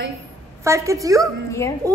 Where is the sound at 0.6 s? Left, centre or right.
Centre.